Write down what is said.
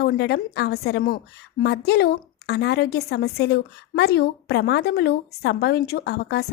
ఉండడం అవసరము. మధ్యలో అనారోగ్య సమస్యలు మరియు ప్రమాదములు సంభవించు అవకాశం.